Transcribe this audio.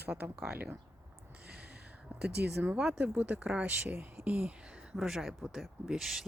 Сульфатом калію. Тоді зимувати буде краще і врожай буде більш.